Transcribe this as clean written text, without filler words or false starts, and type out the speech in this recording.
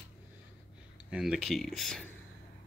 And the keys.